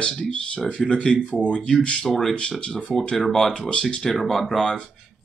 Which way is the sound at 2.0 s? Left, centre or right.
Centre.